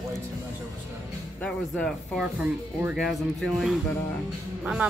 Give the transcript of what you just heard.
Way too much overstuffed. That was a far from orgasm feeling, but My mom.